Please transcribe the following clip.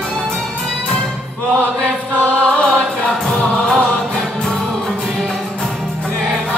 Πότε φτώχεια, πότε πλούτη.